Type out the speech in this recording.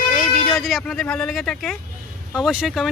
এই ভিডিও যদি আপনাদের ভালো লেগে থাকে অবশ্যই কমেন্ট।